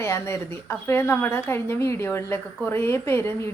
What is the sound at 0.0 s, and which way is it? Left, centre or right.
A woman's voice, left.